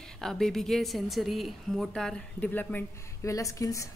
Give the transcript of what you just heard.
ಬೇಬಿಗೆ sensory, motor development ಇವೆಲ್ಲ skills.